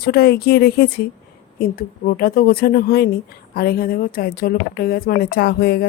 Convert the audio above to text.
কিছুটা এগিয়ে রেখেছি, কিন্তু পুরোটা তো গোছানো হয়নি। আর এখানে দেখো চায়ের জলও ফুটে গেছে, মানে চা হয়ে গেছে।